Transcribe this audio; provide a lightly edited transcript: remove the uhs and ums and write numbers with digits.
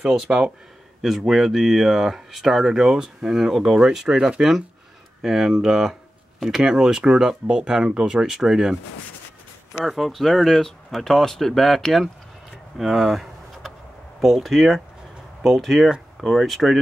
Fill spout is where the starter goes, and it will go right straight up in, and you can't really screw it up. Bolt pattern goes right straight in. Alright folks, there it is. I tossed it back in. Bolt here, bolt here, go right straight